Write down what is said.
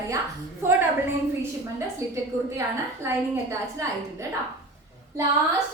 499 free shipment. Slitted കുർത്തിയാണ്, lining attached ആയിട്ടുണ്ട് കേട്ടോ. ലാസ്റ്റ്.